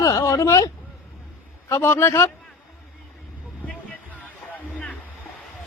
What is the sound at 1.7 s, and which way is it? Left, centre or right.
Speech, left.